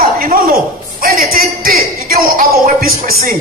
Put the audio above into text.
You don't know. When they take day, you get one album where P Square sing.